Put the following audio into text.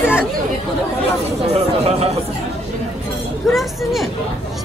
プラスね。